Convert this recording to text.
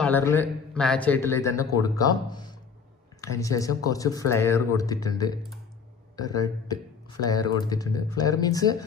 കളറിൽ മാച്ച് ആയിട്ടുള്ള ഇത് തന്നെ കൊടുക്കാം. അതിനുശേഷം കുറച്ച് ഫ്ലെയർ കൊടുത്തിട്ടുണ്ട്, റെഡ് ഫ്ലെയർ കൊടുത്തിട്ടുണ്ട്. Flare means